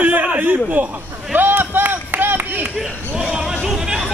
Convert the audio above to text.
Aí, porra! Boa, Fran!